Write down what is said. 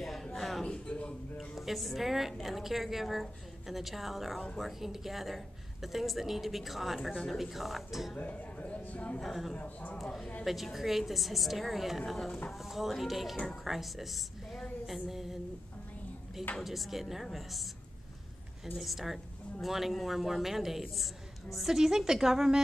If the parent and the caregiver and the child are all working together, the things that need to be caught are going to be caught. But you create this hysteria of a quality daycare crisis, and then people just get nervous and they start wanting more and more mandates. So do you think the government